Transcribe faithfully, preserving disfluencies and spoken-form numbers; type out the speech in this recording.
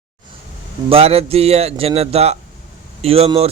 Bharatiya Janata Yuva Morcha.